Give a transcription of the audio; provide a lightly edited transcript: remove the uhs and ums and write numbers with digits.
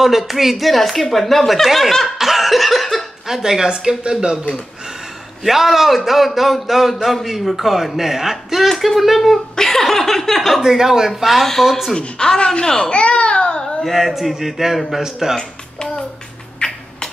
On the 3. Did I skip a number? Damn. I think I skipped a number. Y'all don't be recording that. Did I skip a number? I think I went 5, 4, 2. I don't know. Yeah, TJ, that messed up.